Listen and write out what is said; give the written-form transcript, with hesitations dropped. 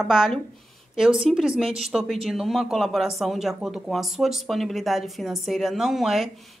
Trabalho. Eu simplesmente estou pedindo uma colaboração de acordo com a sua disponibilidade financeira, não é.